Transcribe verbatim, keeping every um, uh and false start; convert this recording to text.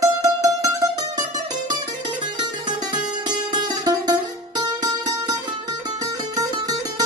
(no speech)